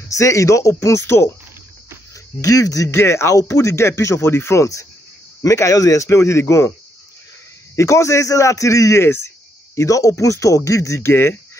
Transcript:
Say e don open store give the girl. I will put the girl picture for the front. Make I just dey explain wetin dey go on. E come say inside that 3 years, e don open store give the girl.